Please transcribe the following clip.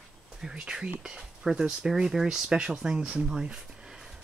A retreat for those very, very special things in life.